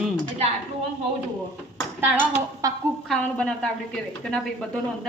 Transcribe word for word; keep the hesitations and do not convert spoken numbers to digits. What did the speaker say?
એટલે આટલું આમ હોવું જુઓ, તાણો હો- પાક્કું ખાવાનું બનાવતા આવડ્યું કહેવાય કે ના ભાઈ, બધાનો અંદાજ.